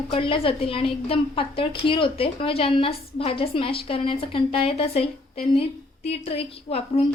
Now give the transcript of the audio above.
उकडल्या जातील आणि एकदम पातळ खीर होते. किंवा ज्यांना भाज्या स्मॅश करण्याचा कंटाळा येत असेल त्यांनी ती ट्रिक वापरून.